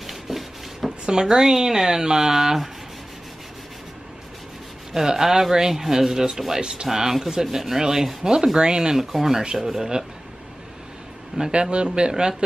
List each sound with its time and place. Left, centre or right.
0.0 s a sound: centre
0.8 s a sound: right
1.3 s speech: centre
4.9 s speech: centre
8.9 s speech: centre
11.4 s speech: right